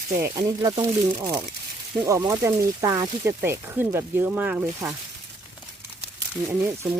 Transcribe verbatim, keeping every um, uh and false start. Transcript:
แตกอันนี้เราต้องดึงออก ดึงออกมันก็จะมีตาที่จะแตกขึ้นแบบเยอะมากเลยค่ะ นี่อันนี้สม